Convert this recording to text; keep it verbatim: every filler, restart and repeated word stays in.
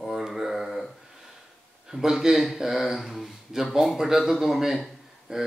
और बल्कि जब बम फटा था तो हमें।